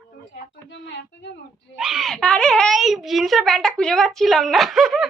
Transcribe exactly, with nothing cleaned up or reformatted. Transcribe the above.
আরে হ্যাঁ, এই জিন্সের প্যান্টটা খুঁজে পাচ্ছিলাম না।